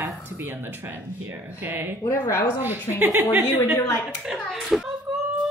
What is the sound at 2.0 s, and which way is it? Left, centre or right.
Speech, left.